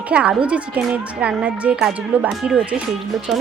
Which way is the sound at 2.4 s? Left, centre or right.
Centre.